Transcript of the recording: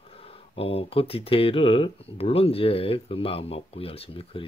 그 디테일을 물론 이제 그 마음 먹고 열심히 그리.